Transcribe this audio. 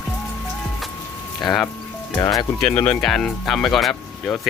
นะครับ เดี๋ยวให้คุณเจนดำเนินการทำไปก่อนครับ เดี๋ยวเสร็จ